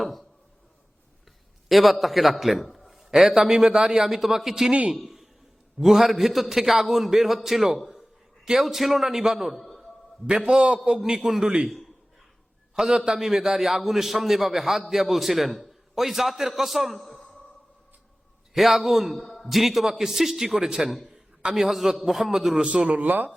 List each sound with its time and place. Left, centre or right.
0.0 s a sound: centre
1.6 s a man's voice: centre
4.9 s a sound: centre
5.8 s a man's voice: centre
10.2 s a man's voice: right
10.8 s a man's voice: centre
12.7 s a man's voice: centre
18.5 s a man's voice: centre
20.6 s a man's voice: right
21.5 s a man's voice: centre
23.0 s speech: right